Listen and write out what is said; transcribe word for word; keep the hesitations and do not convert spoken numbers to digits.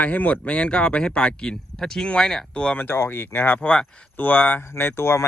ให้หมดไม่งั้นก็เอาไปให้ปลากิน ถ้าทิ้งไว้เนี่ยตัวมันจะออกอีกนะครับ เพราะว่าตัวในตัวมัน